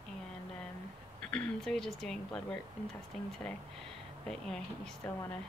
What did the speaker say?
And so he's just doing blood work and testing today. But you know, you still want to